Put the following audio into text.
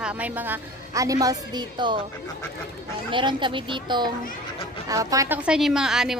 May mga animals dito. Meron kami dito. Pakita ko sa inyo yung mga animals.